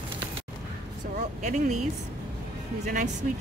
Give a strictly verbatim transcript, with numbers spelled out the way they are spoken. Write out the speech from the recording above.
So we're getting these. These are nice sweet.